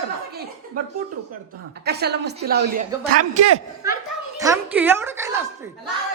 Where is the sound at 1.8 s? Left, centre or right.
Right.